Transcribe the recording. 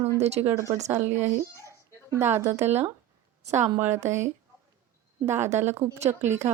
म्हणून त्याची गडबड चालली आहे. दादा त्याला सांभाळत आहे. दादाला खूप चकली.